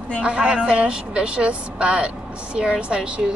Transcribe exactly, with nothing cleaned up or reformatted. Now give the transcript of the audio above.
I haven't finished Vicious, but Sierra decided she was